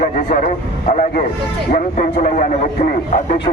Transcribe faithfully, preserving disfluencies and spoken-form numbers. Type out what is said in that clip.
చేశారు. అలాగే ఎం పెంచలయ్య అనే వ్యక్తిని అధ్యక్షుడు.